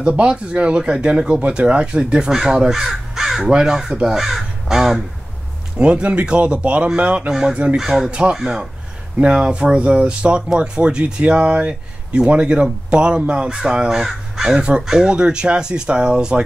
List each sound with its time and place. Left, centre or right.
0.0 s speech: right
5.8 s speech: right
7.2 s speech: centre
14.5 s speech: centre